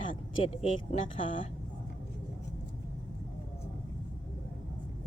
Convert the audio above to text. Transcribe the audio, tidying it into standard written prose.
ถัก 7x นะคะ